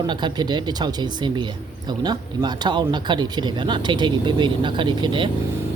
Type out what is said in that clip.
နှစ်ခတ်ဖြစ်တယ်16ချင်းဆင်းပြီးတယ်ဟုတ်ပြီနော်။ဒီမှာအထက်အောက်နှစ်ခတ်တွေဖြစ်တယ်ဗျာနော်။ထိတ်ထိတ်တွေပိတ်ပိတ်တွေနှစ်ခတ်တွေဖြစ်တယ်။